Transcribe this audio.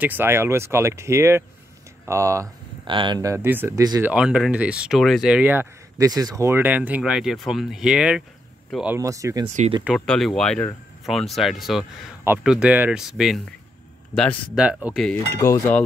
I always collect here, and this is underneath the storage area. This is whole damn thing right here, from here to almost you can see the totally wider front side. So up to there it's been, that's that. Okay, it goes all.